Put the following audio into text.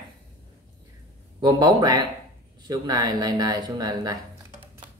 Gồm 4 đoạn, xuống này, lên này, xuống này, lên này.